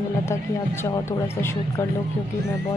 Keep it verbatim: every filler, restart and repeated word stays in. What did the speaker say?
बोला था कि आप जाओ थोड़ा सा शूट कर लो, क्योंकि मैं बहुत।